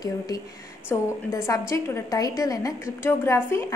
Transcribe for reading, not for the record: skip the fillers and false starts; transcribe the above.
Security. So இந்த சப்ஜெக்டோட title என்ன? Cryptography.